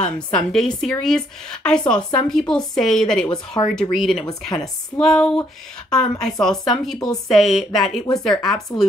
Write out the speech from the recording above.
Someday series. I saw some people say that it was hard to read and it was kind of slow. I saw some people say that it was their absolute